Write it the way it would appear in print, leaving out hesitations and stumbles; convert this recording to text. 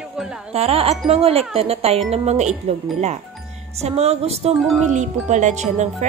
Tara at mangolekta na tayo ng mga itlog nila. Sa mga gustong bumili po pala dyan ng fresh